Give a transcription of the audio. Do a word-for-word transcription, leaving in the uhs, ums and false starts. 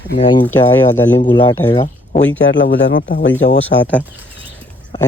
અને અહીં ક્યાં આવ્યા હતા લીંબુ લાટ આવ્યા. ઓલચા એટલા બધા નહોતા, ઓલચા ઓછા હતા.